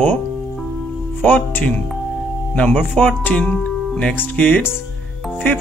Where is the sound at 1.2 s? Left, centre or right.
Left.